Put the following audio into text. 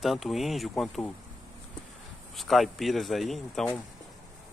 Tanto o índio quanto os caipiras aí, então.